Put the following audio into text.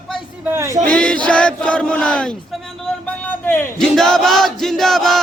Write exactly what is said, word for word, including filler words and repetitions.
পাইছি ভাই। পীর সাহেব চরমোনাই। ইসলামী আন্দোলন বাংলাদেশ। জিন্দাবাদ, জিন্দাবাদ।